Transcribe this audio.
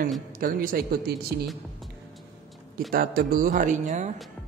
Nih, kalian bisa ikuti di sini. Kita atur dulu harinya.